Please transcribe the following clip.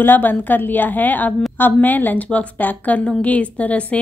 चूल्हा बंद कर लिया है। अब मैं lunch box pack कर लूँगी इस तरह से।